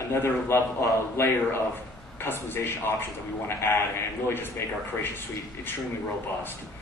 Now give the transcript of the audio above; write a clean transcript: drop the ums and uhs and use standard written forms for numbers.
Another layer of customization options that we want to add and really just make our Creation Suite extremely robust.